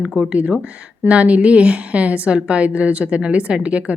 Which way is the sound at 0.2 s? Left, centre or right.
Right.